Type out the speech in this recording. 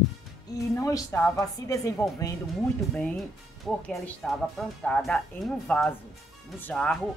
E não estava se desenvolvendo muito bem, porque ela estava plantada em um vaso, um jarro.